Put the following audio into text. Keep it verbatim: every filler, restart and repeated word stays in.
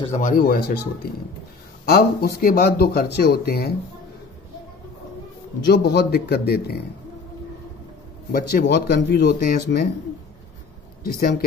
हमारी वो एसेट्स होती हैं। अब उसके बाद दो खर्चे होते हैं जो बहुत दिक्कत देते हैं, बच्चे बहुत कंफ्यूज होते हैं इसमें, जिससे हम।